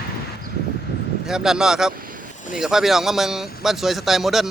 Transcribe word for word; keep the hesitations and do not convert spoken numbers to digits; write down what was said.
นี่ครับด้านนอกครับ วันนี้กับพาพี่น้องมาเมืองบ้านสวยสไตล์โมเดิร์น。